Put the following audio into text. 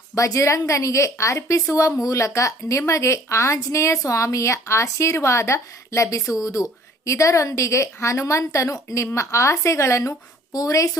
ಬಜರಂಗನಿಗೆ ಅರ್ಪಿಸುವ ಮೂಲಕ ನಿಮಗೆ ಆಂಜನೇಯ ಸ್ವಾಮಿಯ ಆಶೀರ್ವಾದ ಲಭಿಸುವುದು. ಇದರೊಂದಿಗೆ ಹನುಮಂತನು ನಿಮ್ಮ ಆಸೆಗಳನ್ನು ಪೂರೈಸುತ್ತಾನೆ.